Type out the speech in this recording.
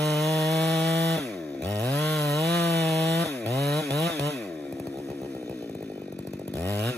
(no speech)